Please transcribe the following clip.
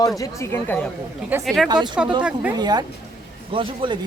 Georgette chicken curry আপু, ঠিক আছে? এটার গজ কত থাকবে? রেয়ার গজ বলে।